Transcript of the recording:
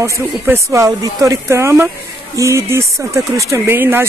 Mostro o pessoal de Toritama e de Santa Cruz também nas